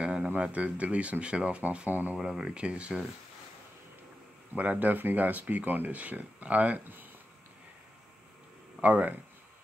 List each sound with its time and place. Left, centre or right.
0.0 s a sound: centre
0.4 s speech: right
1.9 s speech: right
2.1 s speech: centre
4.6 s speech: right
8.8 s speech: right